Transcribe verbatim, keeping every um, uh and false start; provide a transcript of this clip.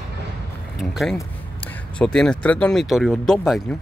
Ok. So tienes tres dormitorios, dos baños.